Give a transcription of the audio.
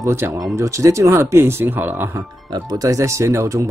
不多讲完，我们就直接进入它的变形好了啊，不再在闲聊中。